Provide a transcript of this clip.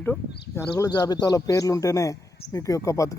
ఈ అర్హుల జాబితాలో పేర్లు ఉంటేనే మీకు యొక్క పథకం.